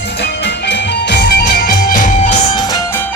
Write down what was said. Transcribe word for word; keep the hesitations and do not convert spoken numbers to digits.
(no speech)